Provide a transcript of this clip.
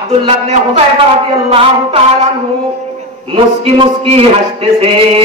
আব্দুল্লাহ ইবনে হুযায়ফা রাদিয়াল্লাহু তাআলা আনহু মুসকি মুসকি হাসতেছে।